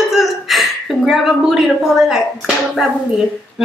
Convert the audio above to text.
Grab a booty to pull it, like grab up that booty.